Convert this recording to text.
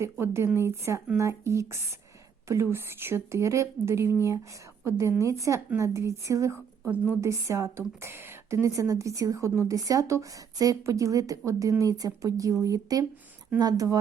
Одиниця на х плюс 4 дорівнює одиниця на 2,1. Одиниця на 2,1 – це як поділити одиниця поділити на 2.